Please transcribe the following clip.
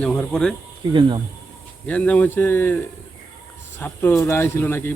হওয়ার পরে কি গ্যাঞ্জাম? গ্যাঞ্জাম হচ্ছে ছাত্ররা আইছিল নাকি।